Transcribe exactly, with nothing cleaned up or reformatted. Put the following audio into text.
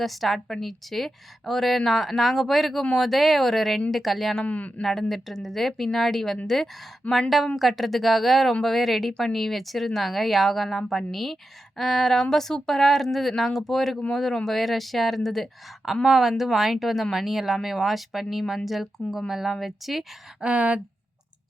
Start பண்ணிடுச்சு. ஒரு நான் நாங்கள் போயிருக்கும் போதே ஒரு ரெண்டு கல்யாணம் நடந்துட்டு இருந்தது. பின்னாடி வந்து மண்டபம் கட்டுறதுக்காக ரொம்பவே ரெடி பண்ணி வச்சுருந்தாங்க, யாகம்லாம் பண்ணி. ரொம்ப சூப்பராக இருந்தது. நாங்கள் போயிருக்கும் போது ரொம்பவே ரஷ்ஷாக இருந்தது. அம்மா வந்து வாங்கிட்டு வந்த மணி எல்லாமே வாஷ் பண்ணி மஞ்சள் குங்குமம் எல்லாம் வச்சு.